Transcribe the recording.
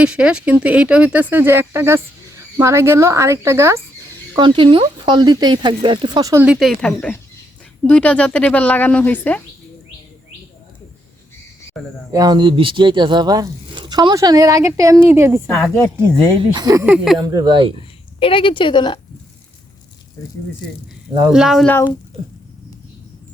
শেষ, কিন্তু এইটা হইতেছে যে একটা গাছ মারা গেল, আরেকটা গাছ কন্টিনিউ ফল দিতেই থাকবে আর কি, ফসল দিতেই থাকবে। দুইটা জাতের এবার লাগানো হয়েছে। এখন যে বৃষ্টি হইতেছে আবার। সমস্যা নেই, এর আগেরটা এমনি দিয়ে দিছে। আগে একটি যে বৃষ্টি দিছিলাম রে ভাই। এটা কিচ্ছু হইতো না। লাউ। লাউ লাউ।